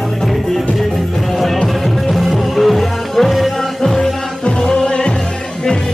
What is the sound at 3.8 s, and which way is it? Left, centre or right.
Music, centre.